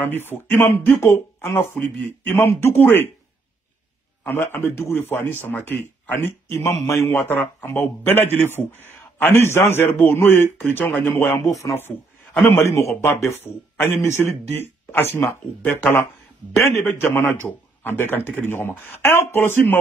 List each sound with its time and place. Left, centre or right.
0.1 s a man's voice: left
4.3 s a man's voice: left
7.2 s a man's voice: left
12.6 s a man's voice: left
16.5 s a man's voice: left
16.8 s a man's voice: left